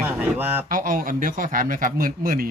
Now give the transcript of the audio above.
มาให้ว่า เอา อันเดี๋ยวขอถามหนะครับ มื้อนี้